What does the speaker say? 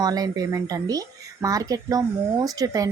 Online payment అండి. మార్కెట్లో most trend.